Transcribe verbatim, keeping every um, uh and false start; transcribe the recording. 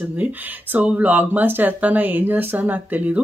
So vlog mass చేస్తానా ఏం చేస్తానో నాకు తెలీదు.